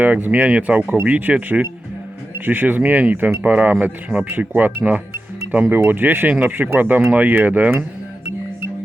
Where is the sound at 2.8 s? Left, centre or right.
Right.